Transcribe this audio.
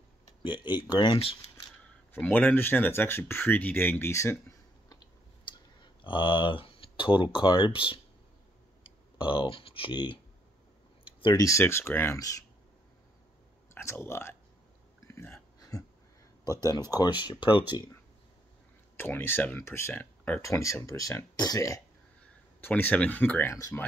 Yeah, 8 grams. From what I understand, that's actually pretty dang decent. Total carbs. Oh, gee. 36 grams. That's a lot. Nah. But then, of course, your protein. 27%. Or 27%. 27 grams, my